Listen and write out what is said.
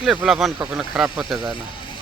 পোলাপান কখনো খারাপ হতে যায় না।